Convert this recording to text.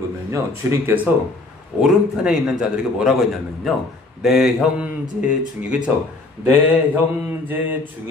보면요, 주님께서 오른편에 있는 자들에게 뭐라고 했냐면요, 내 형제 중에, 그렇죠? 내 형제 중에.